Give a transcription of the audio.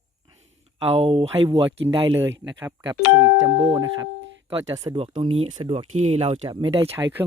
เอาให้วัวกินได้เลยนะครับ กับสวีทจัมโบ้นะครับ ก็จะสะดวกตรงนี้สะดวกที่เราจะไม่ได้ใช้เครื่อง